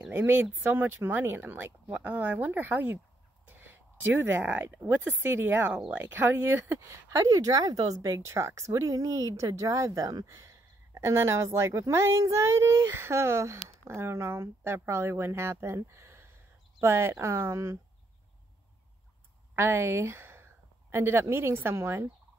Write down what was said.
And they made so much money, and I'm like, oh, I wonder how you do that. What's a CDL? Like, how do you drive those big trucks? What do you need to drive them? And then I was like, with my anxiety, oh, I don't know. That probably wouldn't happen. But I ended up meeting someone.